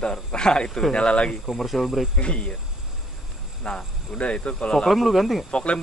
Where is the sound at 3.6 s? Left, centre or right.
Left.